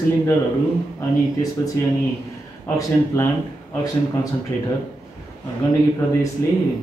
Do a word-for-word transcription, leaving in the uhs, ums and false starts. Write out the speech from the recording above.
सिलिन्डरहरू अनि त्यसपछि अनि oxygen plant, oxygen concentrator Gandaki प्रदेशले।